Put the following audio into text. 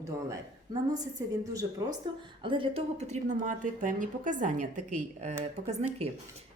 Duolife. Наноситься він дуже просто, але для того потрібно мати певні показання, такі показники.